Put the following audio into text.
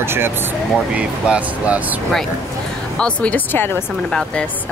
Chips, more beef, less, whatever. Right. Also, we just chatted with someone about this,